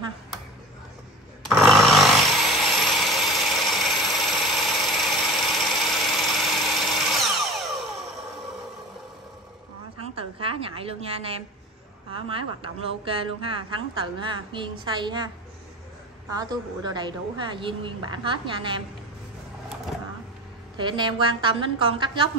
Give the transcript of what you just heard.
Ha. Đó, thắng từ khá nhạy luôn nha anh em. Đó, máy hoạt động là ok luôn ha, thắng từ ha, nghiêng xây ha. Đó, túi bụi đồ đầy đủ ha, zin nguyên bản hết nha anh em. Đó. Thì anh em quan tâm đến con cắt góc.